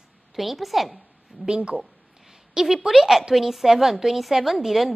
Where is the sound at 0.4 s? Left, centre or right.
Centre.